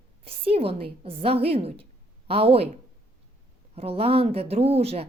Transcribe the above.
Всі вони загинуть. А ой! Роланде, друже,